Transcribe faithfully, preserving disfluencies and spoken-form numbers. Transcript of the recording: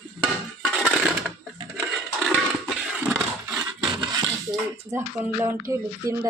असे झाकण लावून ठेवले तीन.